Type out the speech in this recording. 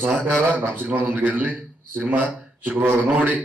ಸಹಕಾರ ನಮ್ಮ ಸಿನಿಮಾದೊಂದಿಗೆ ಇರಲಿ. ಸಿನಿಮಾ ಶುಕ್ರವಾರ ನೋಡಿ.